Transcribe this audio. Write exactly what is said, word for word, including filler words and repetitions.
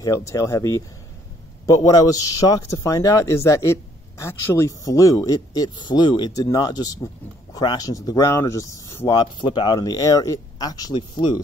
Tail, tail heavy. But what I was shocked to find out is that it actually flew. It, it flew. It did not just crash into the ground or just flop, flip out in the air. It actually flew.